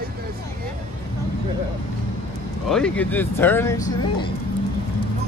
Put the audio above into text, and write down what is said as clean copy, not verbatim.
Oh, you can just turn this shit in.